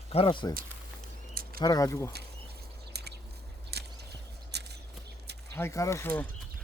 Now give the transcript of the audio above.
갈았어요. 갈아가지고 하이 갈아서.